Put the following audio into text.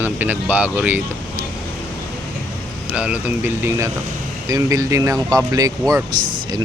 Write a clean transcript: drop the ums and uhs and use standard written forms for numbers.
Ng pinagbago rito. Lalo tong building na to. Ito yung building ng Public Works and